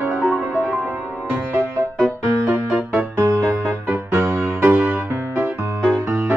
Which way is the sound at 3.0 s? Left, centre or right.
Right.